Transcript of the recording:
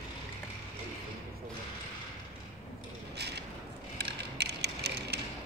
(no speech)